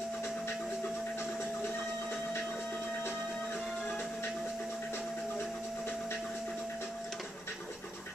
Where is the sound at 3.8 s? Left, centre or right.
Left.